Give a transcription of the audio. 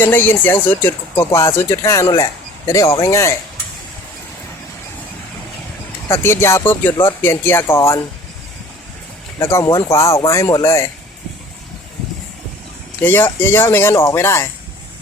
จนได้ยินเสียง0จุดกว่าๆ0.5นั่นแหละ จะได้ออกง่ายๆ ถ้าติดยาวปุ๊บหยุดรถเปลี่ยนเกียร์ก่อน แล้วก็ม้วนขวาออกมาให้หมดเลย เยอะๆเยอะๆไม่งั้นออกไม่ได้